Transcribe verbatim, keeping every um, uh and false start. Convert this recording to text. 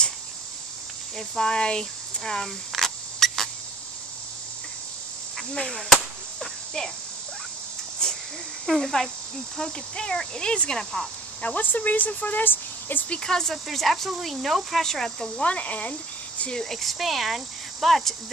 If I, um, you may want to, there. If I poke it there, it is gonna pop. Now, what's the reason for this? It's because that there's absolutely no pressure at the one end to expand, but